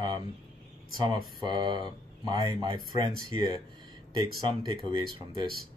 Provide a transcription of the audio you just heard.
some of my friends here take some takeaways from this.